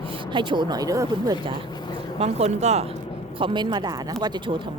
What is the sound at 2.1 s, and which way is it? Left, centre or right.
Speech, right.